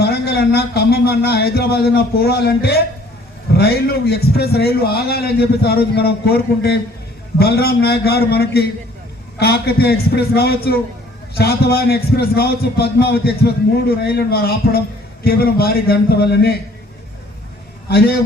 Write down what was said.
వరంగల్ అన్నా, ఖమ్మం అన్నా, హైదరాబాద్ అన్నా పోవాలంటే రైలు, ఎక్స్ప్రెస్ రైలు ఆగాలని చెప్పేసి ఆ రోజు మనం కోరుకుంటే బలరాం నాయక్ గారు మనకి కాకతీయ ఎక్స్ప్రెస్ కావచ్చు, శాతవాహన ఎక్స్ప్రెస్ కావచ్చు, పద్మావతి ఎక్స్ప్రెస్ 3 రైళ్లను వారు ఆపడం కేవలం వారి ఘనత వల్లనే. అదే.